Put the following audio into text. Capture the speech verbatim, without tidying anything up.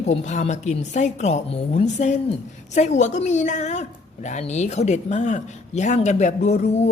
ผมพามากินไส้กรอกหมูวุ้นเส้น ไส้อั่วก็มีนะ ร้านนี้เขาเด็ดมาก ย่างกันแบบรัวๆ